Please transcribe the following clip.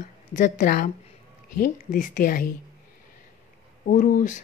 जत्रा हे दिसते आहे. उरूस.